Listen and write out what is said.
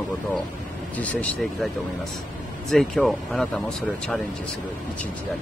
ことを実践していきたいと思います。ぜひ今日あなたもそれをチャレンジする一日であり